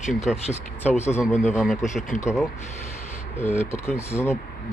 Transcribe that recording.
Odcinkach, cały sezon będę Wam jakoś odcinkował. Pod koniec sezonu.